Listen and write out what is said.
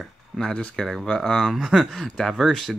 Nah, just kidding. But diversity.